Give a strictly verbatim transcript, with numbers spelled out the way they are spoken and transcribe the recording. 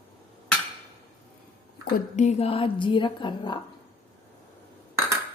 కొద్దిగా జీలకర్ర.